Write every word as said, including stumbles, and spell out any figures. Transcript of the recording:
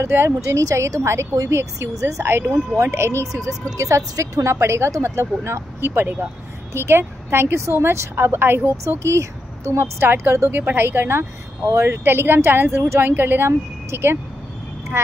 दो यार, मुझे नहीं चाहिए तुम्हारे कोई भी excuses, I don't want any excuses. खुद के साथ स्ट्रिक्ट होना पड़ेगा तो मतलब होना ही पड़ेगा, ठीक है। Thank you so much. अब I hope so कि तुम अब स्टार्ट कर दोगे पढ़ाई करना, और टेलीग्राम चैनल ज़रूर ज्वाइन कर लेना, ठीक है।